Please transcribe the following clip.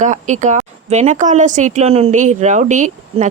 ఇక వెనకాల సీట్లో నుండి రౌడీ.